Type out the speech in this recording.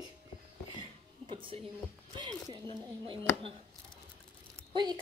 Put sa imo. Yan na imo imo ha. Uy,